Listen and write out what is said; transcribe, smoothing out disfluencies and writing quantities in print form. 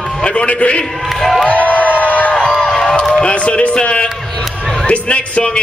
Everyone agree? So this next song.